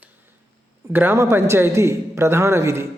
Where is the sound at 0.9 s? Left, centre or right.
Centre.